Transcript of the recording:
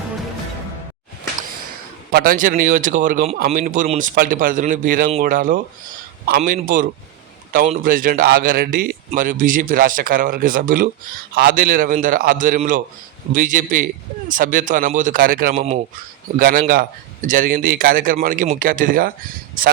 పటాన్చెరు నియోజకవర్గం అమీన్పూర్ మున్సిపాలిటీ పరిధిలోని బీరంగూడలో Ameenpur town president ఆగారెడ్డి మరియు బీజేపీ రాష్ట్ర కార్యవర్గ సభ్యులు ఆదేలి రవీందర్ ఆధ్వర్యంలో బీజేపీ సభ్యత్వ నమోదు కార్యక్రమము ఘనంగా జరిగింది. ఈ కార్యక్రమానికి ముఖ్య అతిథిగా.